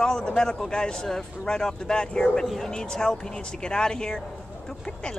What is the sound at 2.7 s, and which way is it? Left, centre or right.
Speech, centre.